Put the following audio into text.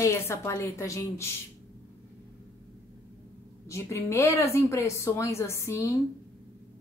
Essa paleta, gente. De primeiras impressões, assim.